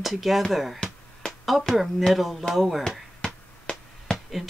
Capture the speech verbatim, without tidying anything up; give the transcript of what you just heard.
Together, upper, middle, lower. In